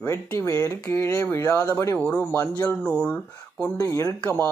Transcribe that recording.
வெட்டிவேர் கீழே விழாதபடி ஒரு மஞ்சள் நூல் கொண்டு இறுக்கமாக.